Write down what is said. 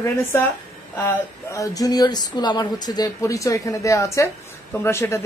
Renaissance junior school আমার হচ্ছে যে পরিচয় এখানে দেওয়া আছে, তোমরা সেটা।